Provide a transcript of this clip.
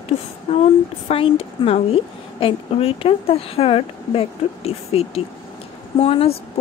To find Maui and return the heart back to Te Fiti. Moana's